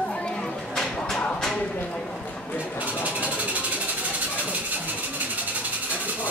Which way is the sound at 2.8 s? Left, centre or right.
Right.